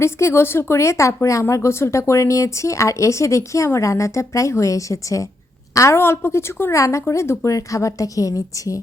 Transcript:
মরিচকে গোসল করিয়ে তারপরে আমার গোসলটা করে নিয়েছি, আর এসে দেখি আমার রান্নাটা প্রায় হয়ে এসেছে। আরও অল্প কিছুক্ষণ রান্না করে দুপুরের খাবারটা খেয়ে নিচ্ছি।